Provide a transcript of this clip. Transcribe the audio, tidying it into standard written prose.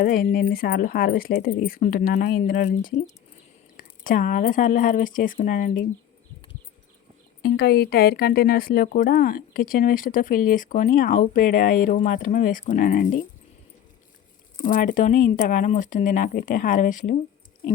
ఎన్నెన్నిసార్లు హార్వెస్ట్లు అయితే తీసుకుంటున్నానో ఇందులో నుంచి చాలాసార్లు హార్వెస్ట్ చేసుకున్నానండి. ఇంకా ఈ టైర్ కంటైనర్స్లో కూడా కిచెన్ వేస్ట్తో ఫిల్ చేసుకొని ఆవు పేడ ఎరువు మాత్రమే వేసుకున్నానండి. వాటితోనే ఇంతగానం వస్తుంది నాకైతే హార్వెస్ట్లు.